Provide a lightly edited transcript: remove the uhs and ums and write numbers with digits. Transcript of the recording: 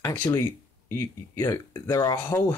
Actually, you know, there are a whole